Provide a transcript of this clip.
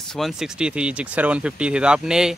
160 थी, जिक्सर 150 थी, तो आपने